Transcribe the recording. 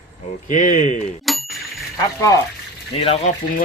โอเค ครับก็นี่เราก็ปรุงรส